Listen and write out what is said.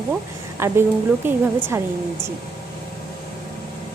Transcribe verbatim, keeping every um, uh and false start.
আর বেগুনগুলোকে এইভাবে ছাড়িয়ে নিয়েছি।